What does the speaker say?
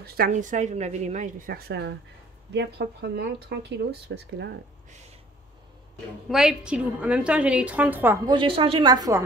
Je termine ça et je vais me laver les mains et je vais faire ça bien proprement, tranquillos, parce que là... Ouais, petit loup. En même temps, j'en ai eu 33. Bon, j'ai changé ma forme.